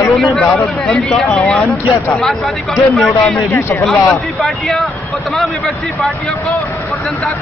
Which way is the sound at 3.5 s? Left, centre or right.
Left.